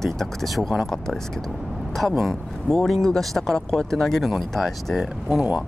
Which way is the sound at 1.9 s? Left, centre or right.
Centre.